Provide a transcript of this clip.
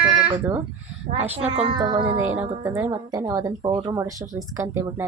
ತೊಗೋಬೋದು. ಅರಿಶಿನ ಕೊಂಬು ತೊಗೋದ್ರಿಂದ ಏನಾಗುತ್ತೆ ಅಂದರೆ, ಮತ್ತೆ ನಾವು ಅದನ್ನು ಪೌಡ್ರು ಮಾಡೋಷ್ಟು ರಿಸ್ಕ್ ಅಂತ ಹೇಳ್ಬಿಟ್ಟು.